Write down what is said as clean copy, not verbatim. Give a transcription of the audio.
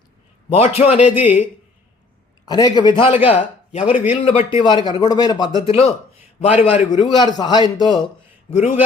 మోక్షం అనేది అనేక విధాలుగా ఎవరి వీలును బట్టి వారికి అనుగుణమైన పద్ధతిలో వారి వారి గురువుగారి సహాయంతో గురువుగారు.